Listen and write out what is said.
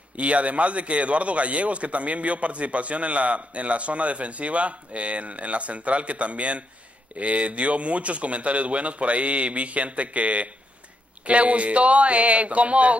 Y además de que Eduardo Gallegos, que también vio participación en la zona defensiva, en la central, que también dio muchos comentarios buenos. Por ahí vi gente que le gustó cómo